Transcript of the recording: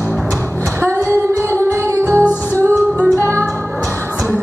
I didn't mean to make it go super bad.